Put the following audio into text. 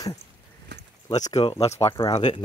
Let's walk around it.